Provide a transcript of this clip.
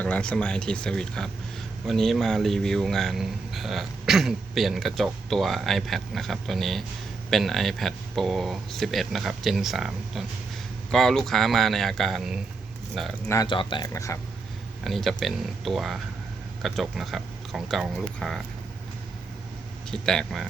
จากร้านสมายทีสวิตครับ วันนี้มารีวิวงาน เปลี่ยนกระจกตัว iPad นะครับ ตัวนี้เป็น iPad Pro 11 นะครับ Gen 3 ก็ลูกค้ามาในอาการ หน้าจอแตกนะครับ อันนี้จะเป็นตัว กระจกนะครับของเก่าของลูกค้า ที่แตกมา